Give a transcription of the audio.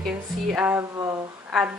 You can see I have added